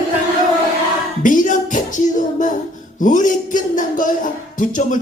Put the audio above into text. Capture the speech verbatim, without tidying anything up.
미련 갖지도 마. 우리 끝난 거야. 부점을.